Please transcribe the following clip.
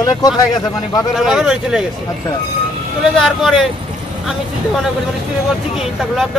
কোথায় গেছে? মানে বাপের বাড়ি চলে গেছে। আচ্ছা, চলে যাওয়ার পরে আমি চিন্তা ভাবনা করি, মানে স্ত্রী বলছি কি, তাকে লকডাউন।